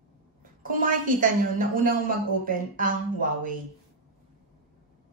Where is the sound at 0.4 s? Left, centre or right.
Right.